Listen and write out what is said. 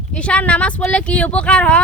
ঈশার নামাজ পড়লে কি উপকার হয়?